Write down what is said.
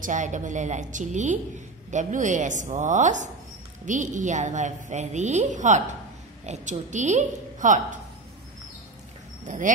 Chilli, chilli, WAS was, VERY very hot, HOT hot. The red